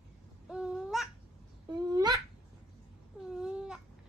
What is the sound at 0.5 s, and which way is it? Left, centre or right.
Babbling, centre.